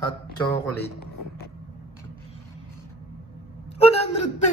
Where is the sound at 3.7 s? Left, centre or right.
Centre.